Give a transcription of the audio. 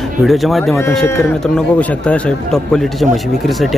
व्हिडिओच्या माध्यमातून शेतकरी मित्रांनो बघू शकता, अशा टॉप क्वालिटीच्या म्हशी विक्रीसाठी.